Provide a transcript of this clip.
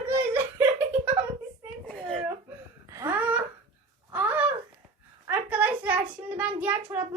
Arkadaşlar, ayağımı hissetmiyorum. Ah, ah. Arkadaşlar, şimdi ben diğer çorapları